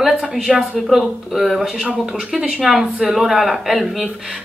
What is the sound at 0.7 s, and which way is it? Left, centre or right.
Speech, centre.